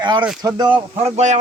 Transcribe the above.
আর সদ্য ফারুক ভাই।